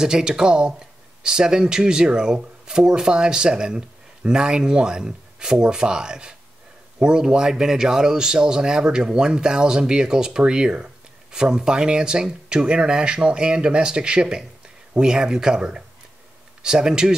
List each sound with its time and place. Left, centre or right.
0.0 s speech: centre